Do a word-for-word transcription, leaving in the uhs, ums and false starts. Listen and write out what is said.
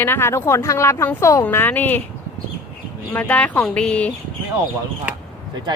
นะคะ ทุกคนทั้งรับทั้งส่งนะนี่ มาได้ของดี ไม่ออกว่ะลูกค้าเสียใจ